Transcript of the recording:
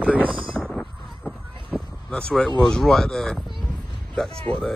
Piece. That's where it was, right there. That spot there.